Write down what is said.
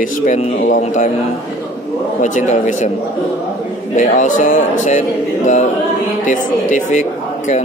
Spend a long time watching television. They also said that TV can.